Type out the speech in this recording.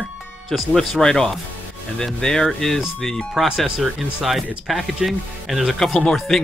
Just lifts right off. And then there is the processor inside its packaging, and there's a couple more things.